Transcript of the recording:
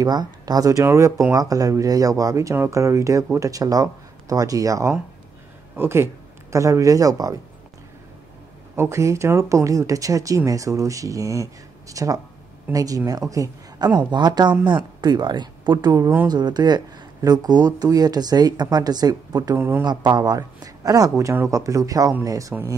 ပါ။ဒါဆိုကျွန်တော်တို့ရဲ့ပုံက gallery ထဲရောက်ပါပြီ။ကျွန်တော်တို့ gallery ထဲကိုတစ်ချက်လောက်သွားကြည့်ရအောင်။ Okay, gallery ထဲရောက်ပါပြီ။ Okay, ကျွန်တော်တို့ပုံလေးကိုတစ်ချက်ကြည့်မယ်ဆိုလို့ရှိရင်တစ်ချက်လောက်နှိပ်ကြည့်မယ်။ Okay, အဲ့မှာ watermark တွေ့ပါတယ်။ Photo room ဆိုတော့သူ့ရဲ့ logo သူ့ရဲ့တစိမ့်အမှတ်တစိမ့် photo room ကပါပါတယ်။အဲ့ဒါကိုကျွန်တော်တို့ကဘယ်လိုဖျောက်အောင်မလဲဆိုရင်